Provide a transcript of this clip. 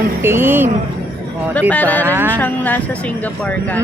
Mountain. O, diba? Diba para rin siyang nasa Singapore ka.